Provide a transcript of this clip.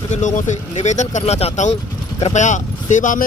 के लोगों से निवेदन करना चाहता हूँ, कृपया सेवा में।